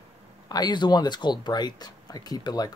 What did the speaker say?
I use the one that's called Bright. I keep it like